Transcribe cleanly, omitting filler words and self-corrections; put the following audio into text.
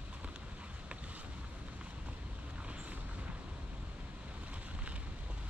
(no speech)